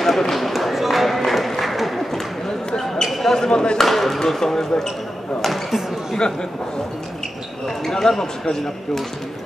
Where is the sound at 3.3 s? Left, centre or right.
Centre.